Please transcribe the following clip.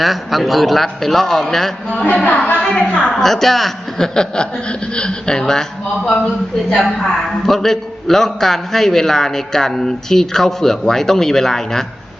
นะพังผืดรัดไปเลาะออกนะ ให้ผ่าก็ให้ไปผ่า นะจ้า เห็นไหม หมอความรู้คือจะผ่า เพราะด้วยแล้วการให้เวลาในการที่เข้าเฝือกไว้ต้องมีเวลาอีกนะ